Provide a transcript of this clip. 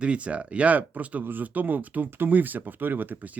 Дивіться, я просто вже втомився повторювати постійно.